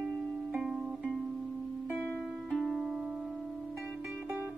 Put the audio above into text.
(no speech)